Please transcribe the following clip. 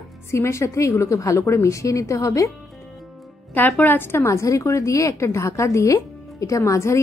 সিমের সাথে এগুলোকে ভালো করে মিশিয়ে নিতে হবে। তারপর আঁচটা মাঝারি করে দিয়ে একটা ঢাকা দিয়ে এটা মাঝারি